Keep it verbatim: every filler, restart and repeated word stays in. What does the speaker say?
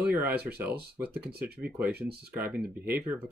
Familiarize ourselves with the constitutive equations describing the behavior of a